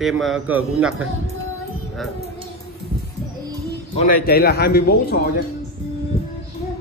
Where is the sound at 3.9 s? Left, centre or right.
Left.